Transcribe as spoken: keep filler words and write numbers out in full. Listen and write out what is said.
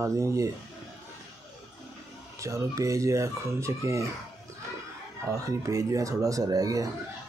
ये चारों पेज जो है खुल चुके हैं, आखिरी पेज जो है थोड़ा सा रह गया।